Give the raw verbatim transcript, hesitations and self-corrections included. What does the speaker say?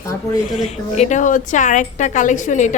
তারপরে এটা দেখতে পারেন। এটা হচ্ছে আরেকটা কালেকশন, এটা।